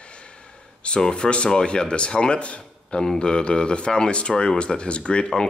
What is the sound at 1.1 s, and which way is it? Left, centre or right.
Speech, left.